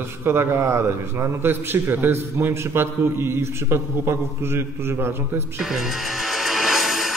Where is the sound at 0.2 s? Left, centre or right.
Right.